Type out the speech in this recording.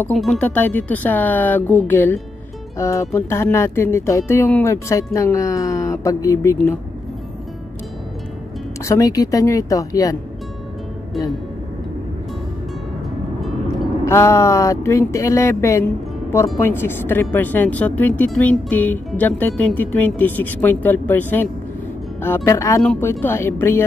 Kung punta tayo dito sa Google, puntahan natin ito. Ito yung website ng Pag-ibig, no. So makikita nyo ito, yan. Yan. 2011 4.63%. So 2020, jump tayo 2020, 6.12%. Per annum po ito, every year.